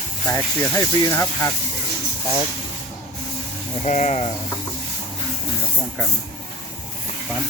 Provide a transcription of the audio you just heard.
แตกเปลี่ยนให้ฟรีนะครับหัก ต่อ นี่ครับป้องกัน ความ